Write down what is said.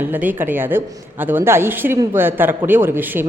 நல்லதே கிடையாது. அது வந்து ஐஸ்வர்யம் தரக்கூடிய ஒரு விஷயமே.